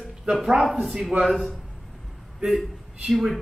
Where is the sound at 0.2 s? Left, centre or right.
Centre.